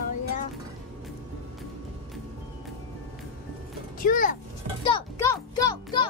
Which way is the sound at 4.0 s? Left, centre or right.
Left.